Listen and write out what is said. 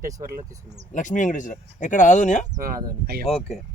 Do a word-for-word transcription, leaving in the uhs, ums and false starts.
వెంకటేశ్వర్లో తీసుకున్నాం. లక్ష్మీ వెంకటేశ్వర. ఎక్కడ, ఆదోనియా? అదే. ఓకే.